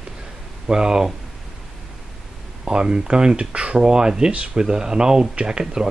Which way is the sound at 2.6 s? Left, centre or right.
Centre.